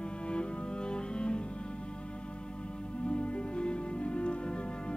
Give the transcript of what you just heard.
(no speech)